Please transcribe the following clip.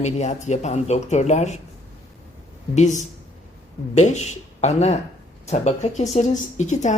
Ameliyat yapan doktorlar biz 5 ana tabaka keseriz, 2 tane.